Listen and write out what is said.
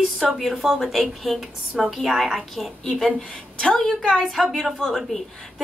So beautiful with a pink smoky eye. I can't even tell you guys how beautiful it would be.